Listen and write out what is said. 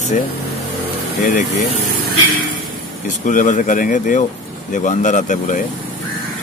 से ये देखिए, स्क्रू ड्राइवर से करेंगे तो ये देखो अंदर आता है पूरा ये।